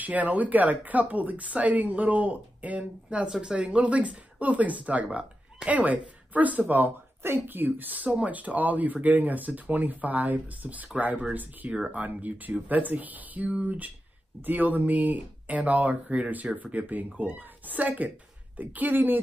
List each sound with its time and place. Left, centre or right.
0.0 s a woman's voice: right
3.3 s speech: centre
3.5 s a woman's voice: right
11.9 s speech: right